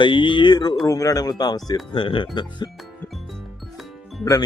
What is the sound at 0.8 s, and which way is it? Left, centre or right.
Speech, left.